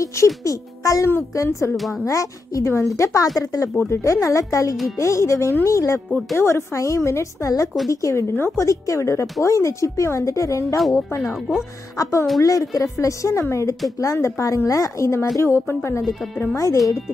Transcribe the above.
சிப்பி கல்முக்குன்னு சொல்லுவாங்க. இது வந்துட்டு பாத்திரத்தில் போட்டுட்டு நல்லா கழுகிட்டு இதை வெந்நீரில் போட்டு ஒரு 5 மினிட்ஸ் நல்லா கொதிக்க விடணும். கொதிக்க விடுறப்போ இந்த சிப்பி வந்துட்டு ரெண்டாக ஓப்பன் ஆகும். அப்போ உள்ளே இருக்கிற ஃப்ளெஷ்ஷை நம்ம எடுத்துக்கலாம். இந்த பாருங்களேன், இந்த மாதிரி ஓப்பன் பண்ணதுக்கப்புறமா இதை எடுத்து.